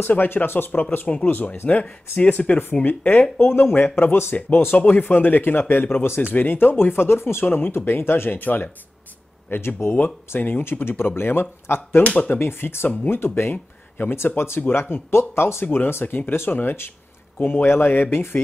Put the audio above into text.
Você vai tirar suas próprias conclusões, né? Se esse perfume é ou não é para você. Bom, só borrifando ele aqui na pele para vocês verem. Então, o borrifador funciona muito bem, tá, gente? Olha, é de boa, sem nenhum tipo de problema. A tampa também fixa muito bem. Realmente você pode segurar com total segurança aqui, impressionante como ela é bem feita.